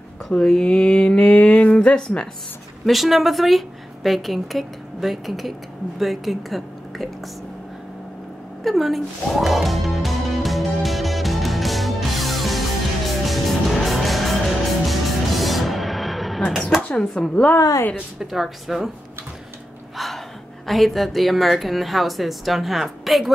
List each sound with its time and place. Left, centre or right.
0.4 s speech: centre
2.9 s a woman's voice: centre
8.6 s music: centre
16.8 s speech: centre
18.2 s a woman's voice: centre
20.6 s a woman's voice: centre